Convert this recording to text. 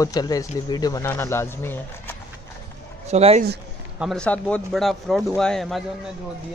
चल रहे हैं, इसलिए वीडियो बनाना लाजमी है। सो गाइज़, हमारे साथ बहुत बड़ा फ्रॉड हुआ है अमेज़न ने जो दिया।